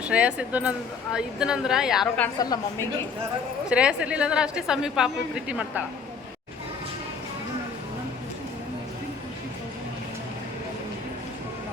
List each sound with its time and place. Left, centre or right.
0.0 s a woman's voice: centre
2.4 s a woman's voice: centre
3.7 s a woman's voice: centre